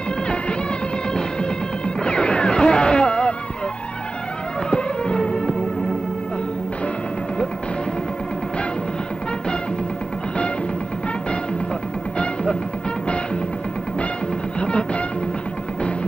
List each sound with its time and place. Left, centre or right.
2.0 s music: left
4.6 s music: left
14.6 s music: left